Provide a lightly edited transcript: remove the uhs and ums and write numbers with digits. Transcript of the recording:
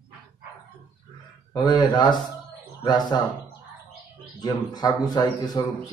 હવે રાસ રાસા જેમ ફાગુ સાહિત્ય સ્વરૂપ છે.